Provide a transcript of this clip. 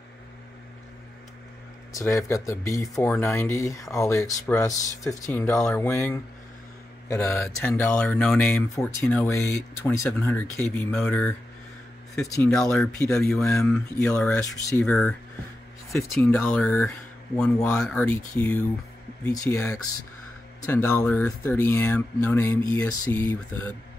Today I've got the B490 AliExpress $15 wing. Got a $10 no-name 1408 2700 kV motor, $15 PWM ELRS receiver, $15 1 watt RDQ VTX, $10 30 amp no-name ESC with a